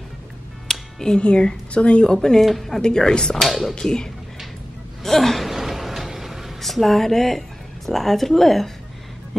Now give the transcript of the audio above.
In here. So then you open it. I think you already saw it, low key. Slide that, slide to the left.